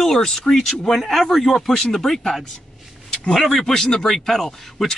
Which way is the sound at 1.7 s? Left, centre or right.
Centre.